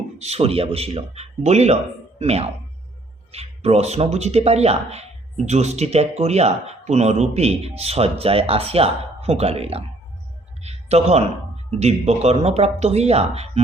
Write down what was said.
সরিয়া বসিল, বলিল, ম্যাও। প্রশ্ন বুঝিতে পারিয়া যষ্টি ত্যাগ করিয়া পুনরূপে শয্যায় আসিয়া হুঁকা লইলাম। তখন দিব্যকর্ণপ্রাপ্ত হইয়া।